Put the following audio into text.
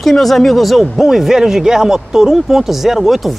Aqui, meus amigos, é o bom e velho de guerra, motor 1.08